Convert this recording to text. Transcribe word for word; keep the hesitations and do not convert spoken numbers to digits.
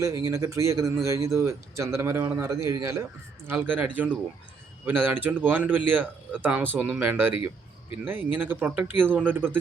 ഇങ്ങനെയൊക്കെ ട്രീ ഒക്കെ നിന്ന് കഴിഞ്ഞ് ഇത് ചന്ദനമരമാണെന്ന് അറിഞ്ഞു കഴിഞ്ഞാൽ ആൾക്കാർ അടിച്ചുകൊണ്ട് പോകും. പിന്നെ അത് അടിച്ചുകൊണ്ട് പോകാനായിട്ട് വലിയ താമസമൊന്നും വേണ്ടായിരിക്കും. പിന്നെ ഇങ്ങനെയൊക്കെ പ്രൊട്ടക്ട് ചെയ്തതുകൊണ്ട് ഒരു പ്രത്യേകിച്ച്.